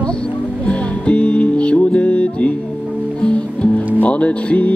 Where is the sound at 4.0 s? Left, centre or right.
Left.